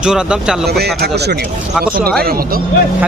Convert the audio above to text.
জোড়ার দাম 4,60,000। আকর্ষণীয়, পছন্দ করার মতো।